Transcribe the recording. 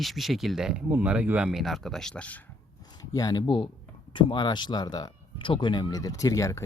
Hiçbir şekilde bunlara güvenmeyin arkadaşlar. Yani bu tüm araçlarda çok önemlidir. Trigger.